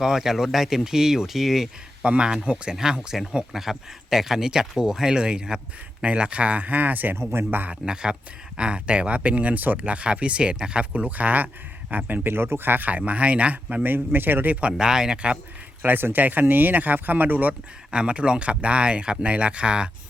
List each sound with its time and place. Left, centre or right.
0.0 s speech: centre
2.0 s speech: centre; by 7.7 s right
7.7 s speech: centre
13.8 s a man's voice: right
14.8 s speech: centre
15.8 s speech: right
17.9 s speech: right